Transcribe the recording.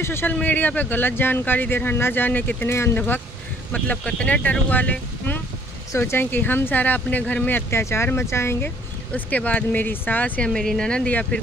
Social media पे गलत जानकारी दे रहा, ना जाने कितने अंधभक्त, मतलब कितने टरू वाले सोचें कि हम सारा अपने घर में अत्याचार मचाएंगे। उसके बाद मेरी सास या मेरी ननद या फिर।